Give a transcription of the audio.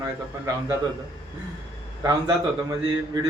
बनवायचा पण राहून जात होतं, म्हणजे व्हिडिओ.